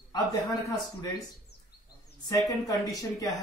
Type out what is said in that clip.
अब ध्यान रखना students, second condition क्या है?